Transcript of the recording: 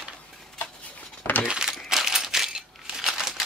Eli.